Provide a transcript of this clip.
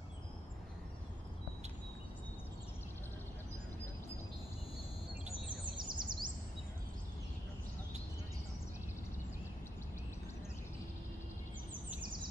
Yeah, that's definitely yellow. Okay.